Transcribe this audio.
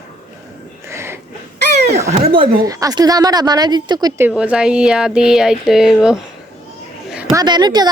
আজকে জামাটা বানাই দিতে কইতে হইব, যাইয়া দিয়ে আইতে হইব। মা ব্যানুটা।